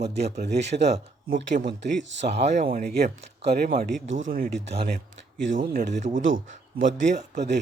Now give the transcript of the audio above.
ಮಧ್ಯಪ್ರದೇಶದ ಮುಖ್ಯಮಂತ್ರಿ ಸಹಾಯವಾಣಿಗೆ ಕರೆ ಮಾಡಿ ದೂರು ನೀಡಿದ್ದಾನೆ. ಇದು ನಡೆದಿರುವುದು ಮಧ್ಯಪ್ರದೇಶ.